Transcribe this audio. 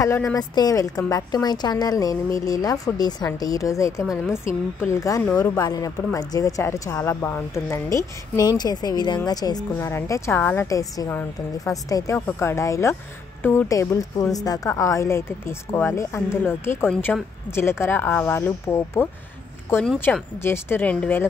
Hello నమస్తే, welcome back to my channel. నేను మీ లీలా foodies అంటే. ఈరోజు అయితే మనము సింపుల్గా నోరు బాలినప్పుడు మజ్జిగ చారు చాలా బాగుంటుందండి. నేను చేసే విధంగా చేసుకున్నారంటే చాలా టేస్టీగా ఉంటుంది. ఫస్ట్ అయితే ఒక కడాయిలో 2 టేబుల్ స్పూన్స్ దాకా ఆయిల్ అయితే తీసుకోవాలి. అందులోకి కొంచెం జీలకర్ర, ఆవాలు, పోపు, కొంచెం జస్ట్ 2000.